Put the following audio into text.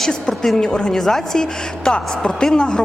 Спортивні організації та спортивна громада.